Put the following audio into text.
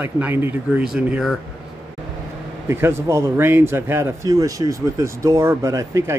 Like 90 degrees in here. Because of all the rains, I've had a few issues with this door, but I think I